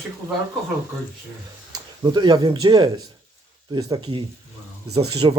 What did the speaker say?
Się kurwa alkohol kończy. No to ja wiem, gdzie jest. To jest taki za skrzyżowaniem.